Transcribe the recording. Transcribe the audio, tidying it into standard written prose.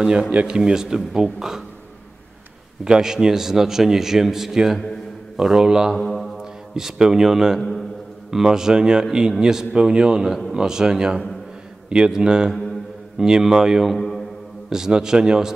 Jakim jest Bóg. Gaśnie znaczenie ziemskie, rola i spełnione marzenia i niespełnione marzenia. Jedne nie mają znaczenia.